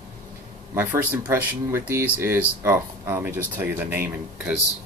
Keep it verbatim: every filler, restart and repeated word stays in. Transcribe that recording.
My first impression with these is, oh, let me just tell you the name, because.